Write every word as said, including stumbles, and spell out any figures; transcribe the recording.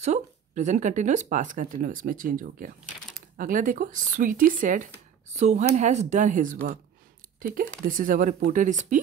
So present continuous past continuous में change हो गया। अगला देखो, Sweety said Sohan has done his work. ठीक है, this is our reported speech.